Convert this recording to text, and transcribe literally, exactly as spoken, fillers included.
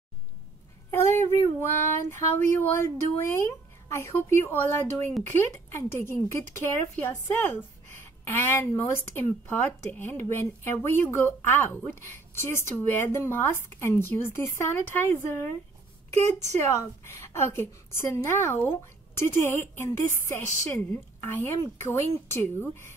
Hello everyone, how are you all doing? I hope you all are doing good and taking good care of yourself. And most important, whenever you go out, just wear the mask and use the sanitizer. Good job. Okay, so now today in this session, I am going to